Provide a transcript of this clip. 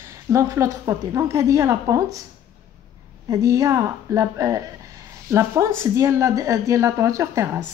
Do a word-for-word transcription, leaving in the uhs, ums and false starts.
Donc في l'autre côté. Donc هذه هي la pente، هذه هي la la pente ديال la ديال la toiture terrasse.